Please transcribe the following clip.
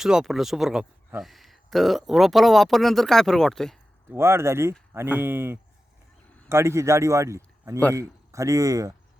वापरलं super crop. हा. तर रोपाला वापरल्यानंतर काय फरक वाटतोय? वाढ झाली आणि काडीची जाडी वाढली आणि खाली.